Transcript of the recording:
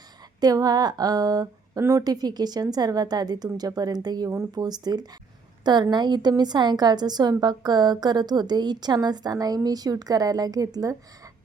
तेव्हा नोटिफिकेशन सर्वात आधी तुमच्यापर्यंत येऊन पोचतील. तर ना इथे मी सायंकाळचा स्वयंपाक करत होते. इच्छा नसतानाही मी शूट करायला घेतलं.